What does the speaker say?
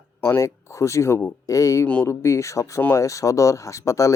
অনেক খুশি হব। এই মুরব্বী সবসময় সদর হাসপাতালে।